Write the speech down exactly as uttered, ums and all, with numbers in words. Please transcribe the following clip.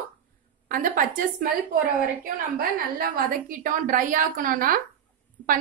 அந்த பச்சை ஸ்மெல் போகிற வரைக்கும் நம்ம நல்லா வதக்கிட்டோம். ட்ரை ஆக்கணும்னா.